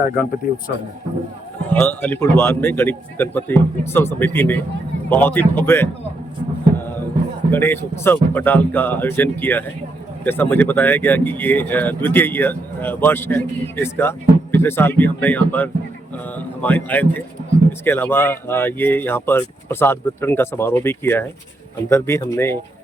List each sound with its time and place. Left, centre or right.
0.4 s speech: left
1.7 s speech: centre
6.7 s a sound: centre
7.5 s speech: centre